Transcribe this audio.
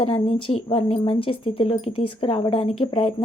అందించి వారిని మంచి స్థితిలోకి తీసుకురావడానికి ప్రయత్నం.